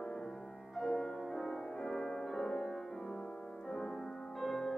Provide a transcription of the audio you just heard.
(no speech)